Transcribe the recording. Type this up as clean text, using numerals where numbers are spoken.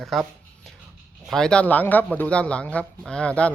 นะครับ ภายด้านหลังครับมาดูด้านหลังครับด้าน